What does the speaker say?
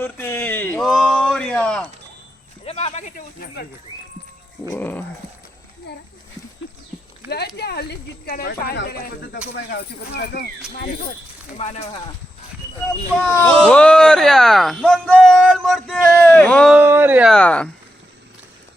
Morya. Morya. Mangal Murthy. Morya.